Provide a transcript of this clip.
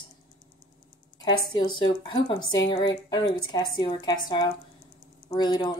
Castile soap. I hope I'm saying it right. I don't know if it's Castile or Castile. I really don't.